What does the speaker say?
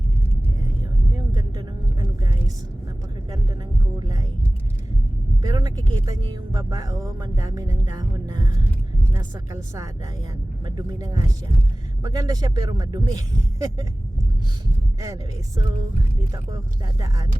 Ayan, yun. Yung ganda ng ano guys, napakaganda ng kulay. Pero nakikita niyo yung baba, oh, mandami ng dahon na nasa kalsada. Yan, madumi na nga siya. Maganda siya pero madumi. Anyway, so dito ako dadaan.